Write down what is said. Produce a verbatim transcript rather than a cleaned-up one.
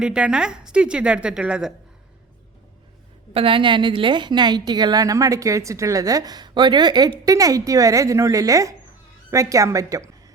വേണ്ടിയിട്ടാണ് സ്റ്റിച്ച് ചെയ്തെടുത്തിട്ടുള്ളത്. അപ്പോൾ അതാ ഞാനിതിൽ നൈറ്റികളാണ് മടക്കി വെച്ചിട്ടുള്ളത്. ഒരു എട്ട് നൈറ്റി വരെ ഇതിനുള്ളിൽ വെക്കാൻ പറ്റും.